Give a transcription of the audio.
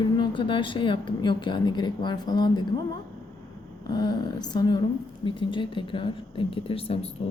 Ürünü o kadar şey yaptım. Yok ya, ne gerek var falan dedim ama sanıyorum bitince tekrar denk getirirsem.